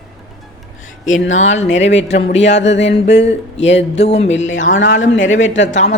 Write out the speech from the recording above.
என்னால் நிறைவேற்ற முடியாதது என்பது எதுவும் இல்லை. ஆனாலும் நிறைவேற்ற தாமதம்.